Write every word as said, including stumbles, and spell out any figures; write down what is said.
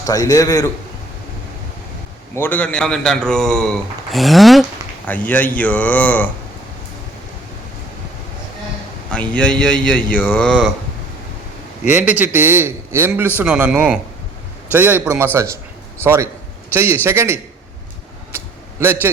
స్టైలే వేరు. మోటుగా నేను తింటాండ్రు. అయ్యయ్యో అయ్యయ్యయ్యయ్యో, ఏంటి చిట్టి, ఏం పిలుస్తున్నావు నన్ను? చెయ్య ఇప్పుడు మసాజ్, సారీ చెయ్యి, సెకండ్ లే చెయ్యి.